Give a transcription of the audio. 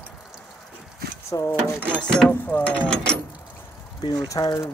So like myself, being retired.